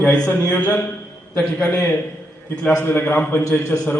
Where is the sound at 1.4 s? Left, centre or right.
Centre.